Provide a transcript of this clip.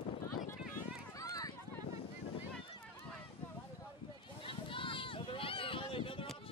Another option, Ollie, another option.